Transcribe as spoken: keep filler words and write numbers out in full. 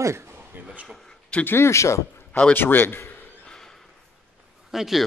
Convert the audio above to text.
Right. Okay, let's go. Continue to show how it's rigged. Thank you.